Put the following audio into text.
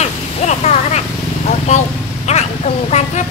Rất là to các bạn. Ok, các bạn cùng quan sát.